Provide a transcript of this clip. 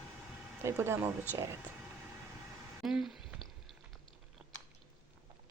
Та й будемо вечеряти.